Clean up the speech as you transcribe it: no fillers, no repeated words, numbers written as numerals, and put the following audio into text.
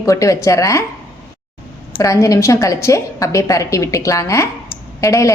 போட்டு வச்சிட்றேன். ஒரு 5 நிமிஷம் கழித்து அப்படியே பரட்டி விட்டுக்கலாங்க. இடையில.